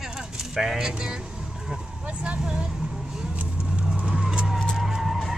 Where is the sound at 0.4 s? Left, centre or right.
Centre.